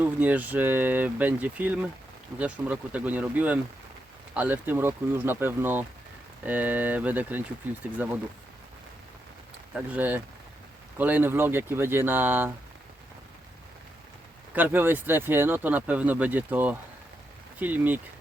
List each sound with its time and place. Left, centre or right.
0.0 s speech: centre
9.7 s speech: centre
14.5 s speech: centre